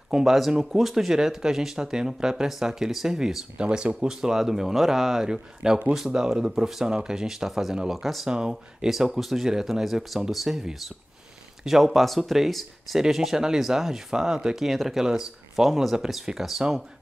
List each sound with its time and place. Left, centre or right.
0.1 s speech: centre